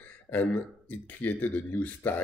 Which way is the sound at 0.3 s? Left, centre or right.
Left.